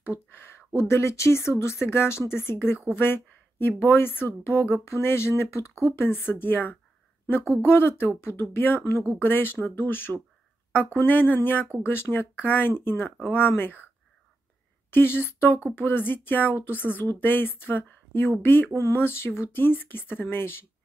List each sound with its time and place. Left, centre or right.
0.0 s speech: left
0.7 s speech: left
5.9 s speech: left
14.9 s speech: left
18.8 s speech: left